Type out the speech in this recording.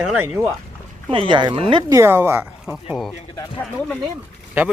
เท่าไหร่นิ้วอ่ะ ไม่ใหญ่มันนิดเดียวอ่ะ โอ้โห แถบนู้นมันนิ่ม เดี๋ยว